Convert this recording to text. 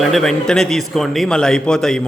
అంటే వెంటనే తీసుకోండి, మళ్ళీ అయిపోతాయి.